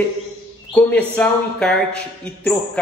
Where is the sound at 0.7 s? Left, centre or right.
Centre.